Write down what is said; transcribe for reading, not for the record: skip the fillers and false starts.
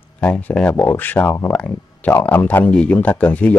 Đây sẽ là bộ sound, các bạn chọn âm thanh gì chúng ta cần sử dụng.